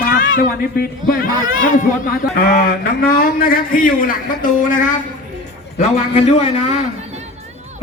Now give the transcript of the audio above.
มาจังหวะนี้บิดไม่ผ่านแล้วก็สวนมา น้องๆนะครับที่อยู่หลังประตูนะครับ ระวังกันด้วยนะ